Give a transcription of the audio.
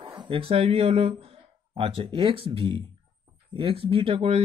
X I V হলো। আচ্ছা, x V, x ভিটা করে।